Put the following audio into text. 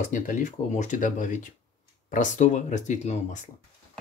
Нет оливкового, можете добавить простого растительного масла.